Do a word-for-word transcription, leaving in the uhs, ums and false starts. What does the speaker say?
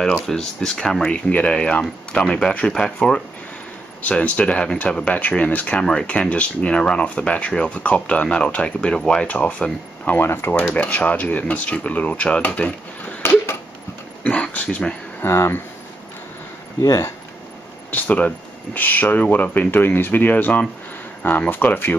Off is this camera, you can get a um, dummy battery pack for it. So instead of having to have a battery in this camera, it can just, you know, run off the battery of the copter, and that'll take a bit of weight off, and I won't have to worry about charging it in the stupid little charger thing. Excuse me. Um, yeah, just thought I'd show what I've been doing these videos on. Um, I've got a few